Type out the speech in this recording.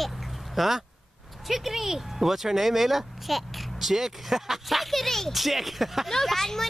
Huh? Chickadee. What's her name, Ayla? Chick. Chick? Chickadee. Chick. No. Grandma.